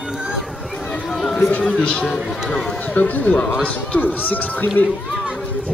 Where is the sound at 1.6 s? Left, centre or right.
Left.